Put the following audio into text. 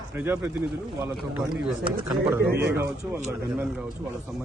ప్రజాప్రతినిధులు వాళ్ళతో పాటు కావచ్చు, వాళ్ళ గన్మెన్ కావచ్చు, వాళ్ళ సంబంధించిన.